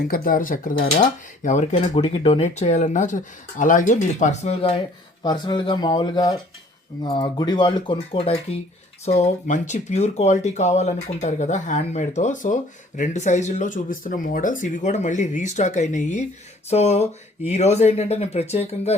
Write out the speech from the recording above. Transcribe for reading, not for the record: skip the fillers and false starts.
శంకరధార, చక్రధార ఎవరికైనా గుడికి డొనేట్ చేయాలన్నా, అలాగే మీరు పర్సనల్గా మామూలుగా గుడి వాళ్ళు కొనుక్కోవడానికి, సో మంచి ప్యూర్ క్వాలిటీ కావాలనుకుంటారు కదా హ్యాండ్ మేడ్తో. సో రెండు సైజుల్లో చూపిస్తున్న మోడల్స్ ఇవి కూడా మళ్ళీ రీస్టాక్ అయినాయి. సో ఈ రోజు ఏంటంటే నేను ప్రత్యేకంగా